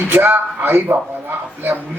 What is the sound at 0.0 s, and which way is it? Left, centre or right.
Speech, right.